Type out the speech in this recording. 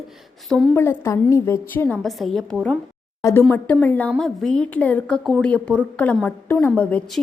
சொம்பில் தண்ணி வச்சு நம்ம செய்ய போகிறோம். அது மட்டும் இல்லாமல் வீட்டில் இருக்கக்கூடிய பொருட்களை மட்டும் நம்ம வச்சு.